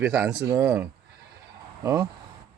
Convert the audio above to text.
집에서 안 쓰는, 어?